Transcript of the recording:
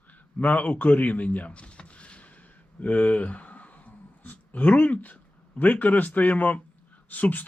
На укорінення. Ґрунт використаємо субстрат.